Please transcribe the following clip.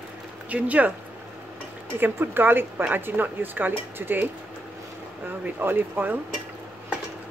Ginger. You can put garlic, but I did not use garlic today. With olive oil.